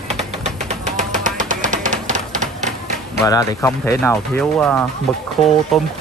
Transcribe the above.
Ngoài ra thì không thể nào thiếu mực khô, tôm.